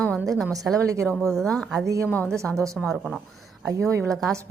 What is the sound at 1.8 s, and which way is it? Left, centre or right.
Speech, right.